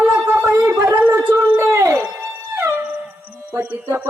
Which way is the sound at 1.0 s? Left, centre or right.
Right.